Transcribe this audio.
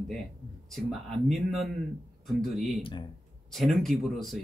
지금 안 믿는 분들이 네. 재능 기부로서.